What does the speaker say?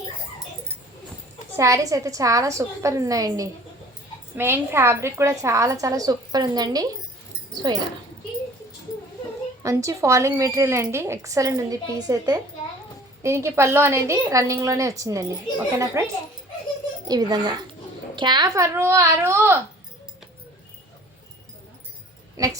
శారీస్ అయితే చాలా సూపర్ ఉన్నాయండి. మెయిన్ ఫ్యాబ్రిక్ కూడా చాలా చాలా సూపర్ ఉందండి. సో ఇలా మంచి ఫాలింగ్ మెటీరియల్ అండి. ఎక్సలెంట్ ఉంది పీస్ అయితే. దీనికి పళ్ళు అనేది రన్నింగ్లోనే వచ్చిందండి. ఓకేనా ఫ్రెండ్స్? ఈ విధంగా క్యాఫ్ అర్రు అరు. నెక్స్ట్.